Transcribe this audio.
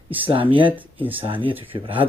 İslamiyet insaniyet-i kübradır.